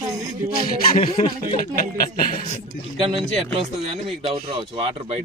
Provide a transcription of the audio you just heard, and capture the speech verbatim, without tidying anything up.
ఇక్కడ నుంచి ఎట్లా వస్తుంది అని మీకు డౌట్ రావచ్చు. వాటర్ బయట.